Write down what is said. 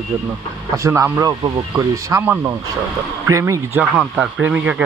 জন্য। আসুন আমরা উপভোগ করি সামান্য অংশ। প্রেমিক যখন তার প্রেমিকাকে